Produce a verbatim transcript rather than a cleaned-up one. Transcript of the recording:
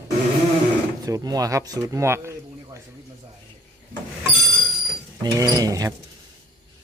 สูตรมั่วครับ สูตรมั่ว เฮ้ยพรุ่งนี้คอยสวิตช์มาใส่ นี่ครับ